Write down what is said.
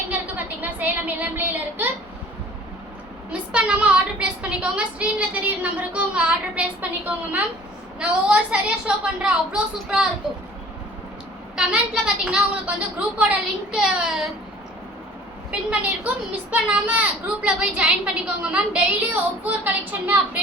எங்கே இருக்குது பார்த்தீங்கன்னா சேலம் இளம்பிள்ளையில் இருக்குது. மிஸ் பண்ணாமல் ஆர்டர் ப்ளேஸ் பண்ணிக்கோங்க. ஸ்க்ரீனில் தெரியிற நம்பருக்கு உங்கள் ஆர்டர் ப்ளேஸ் பண்ணிக்கோங்க மேம். நான் ஒவ்வொரு சாரியாக ஷோ பண்ணுறேன், அவ்வளோ சூப்பராக இருக்கும். கமெண்ட்ல பார்த்தீங்கன்னா உங்களுக்கு வந்து குரூப்போட லிங்க் பின் பண்ணியிருக்கும். மிஸ் பண்ணாமல் குரூப்பில் போய் ஜாயின் பண்ணிக்கோங்க மேம். டெய்லி ஒவ்வொரு கலெக்ஷனுமே அப்டேட்.